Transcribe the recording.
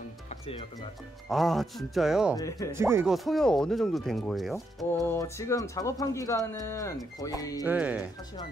박제였던 것 같아요. 아, 진짜요? 네. 지금 이거 소요 어느 정도 된 거예요? 지금 작업한 기간은 거의 네. 사실 한